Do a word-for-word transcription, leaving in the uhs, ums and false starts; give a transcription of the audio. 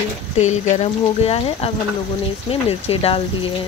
तेल गरम हो गया है। अब हम लोगों ने इसमें मिर्चें डाल दिए हैं।